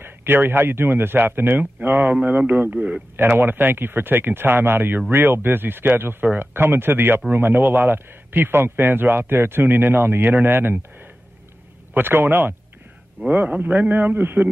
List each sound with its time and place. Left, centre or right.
0.0 s a man's voice: right
3.2 s speech: right
11.9 s speech: right
13.3 s a man's voice: right